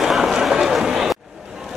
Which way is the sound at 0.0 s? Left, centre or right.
Centre.